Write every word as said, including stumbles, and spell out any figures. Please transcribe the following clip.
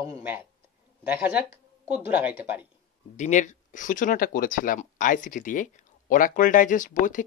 Math. দেখা যাক কদ্দূর আগাইতে পারি। দিনের সূচনাটা করেছিলাম আইসিটি দিয়ে, ওরাকল ডাইজেস্ট বই থেকে।